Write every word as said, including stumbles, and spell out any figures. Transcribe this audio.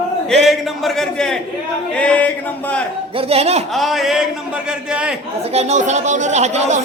एक नंबर गर्दी आहे, एक नंबर. गर्दी आहे ना? हा, एक नंबर गर्दी आहे. कसं काय नवसाला पावणार हाकेला?